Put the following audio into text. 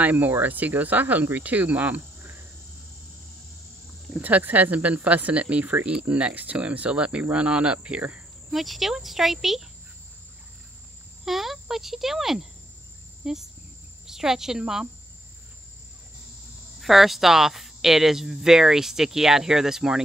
Hi, Morris. He goes, I'm hungry too, Mom. And Tux hasn't been fussing at me for eating next to him, so let me run on up here. What you doing, Stripey? Huh? What you doing? Just stretching, Mom. First off, it is very sticky out here this morning.